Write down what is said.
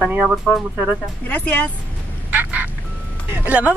Por favor, muchas gracias. Gracias. La más